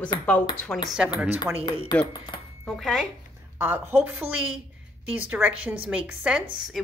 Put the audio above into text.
Was about 27 or 28. Yep. Okay. Hopefully these directions make sense. It